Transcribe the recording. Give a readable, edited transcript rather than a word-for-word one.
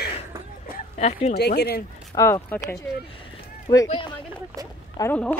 Acting like what? Jake, get in. Oh, okay. Wait. Wait, am I going to push it? I don't know.